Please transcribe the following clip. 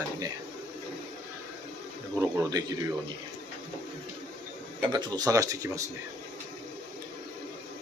にね、ゴロゴロできるように、なんかちょっと探してきますね。